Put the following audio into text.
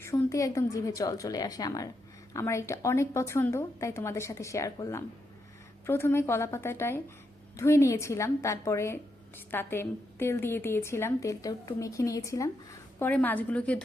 শুনতেই একদম জিভে জল চলে আসে আমার। আমার এটা অনেক পছন্দ, তাই তোমাদের সাথে শেয়ার করলাম। প্রথমে কলা পাতাটায় ধুয়ে নিয়েছিলাম, তারপরে তাতে তেল দিয়ে দিয়েছিলাম, তেলটা একটু মেখে নিয়েছিলাম। পরে মাছগুলোকে